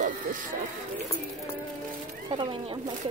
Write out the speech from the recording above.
Love this stuff. Petalmania, my favorite.